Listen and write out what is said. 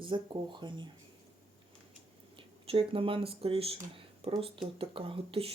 Закохані. Чи, як на мене, скоріше, просто така готична.